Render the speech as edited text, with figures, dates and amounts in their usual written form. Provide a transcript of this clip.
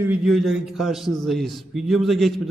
Video ile karşınızdayız. Videomuza geçmeden